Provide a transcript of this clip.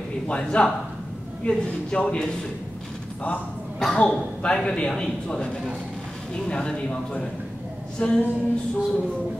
可以。晚上院子里浇点水啊，然后搬一个凉椅坐在那个阴凉的地方坐在，真舒服。